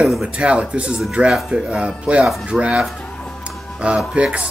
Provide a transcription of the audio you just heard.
The metallic. This is the draft playoff draft picks.